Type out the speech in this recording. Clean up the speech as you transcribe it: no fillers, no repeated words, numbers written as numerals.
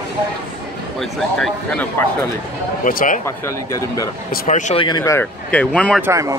Well, it's like kind of partially. What's that? Partially getting better. It's partially getting better. Okay, one more time.